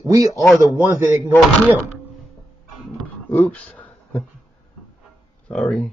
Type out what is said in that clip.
We are the ones that ignore him. Oops. Sorry.